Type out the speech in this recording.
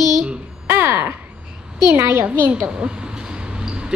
1、2，电脑有病毒。